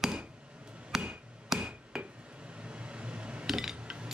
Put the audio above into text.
(no speech)